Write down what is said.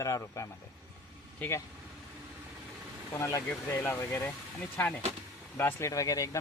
15 रुपयामध्ये. ठीक आहे, कोणाला गिफ्ट द्यायला वगैरे आणि छान आहे. ब्रासलेट वगैरे एकदम.